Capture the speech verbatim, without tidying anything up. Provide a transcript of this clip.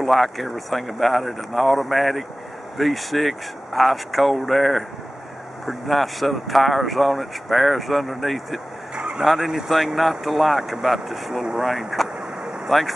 Like everything about it. An automatic V six, ice cold air, pretty nice set of tires on it, spares underneath it. Not anything not to like about this little Ranger. Thanks.